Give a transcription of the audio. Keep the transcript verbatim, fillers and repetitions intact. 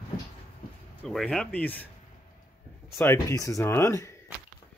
So I have these side pieces on.